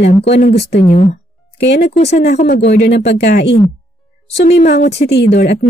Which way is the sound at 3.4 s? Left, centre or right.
Left.